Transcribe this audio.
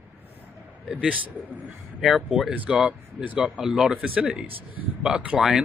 This airport has got a lot of facilities, but a client